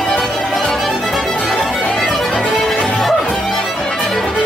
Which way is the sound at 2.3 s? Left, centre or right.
Centre.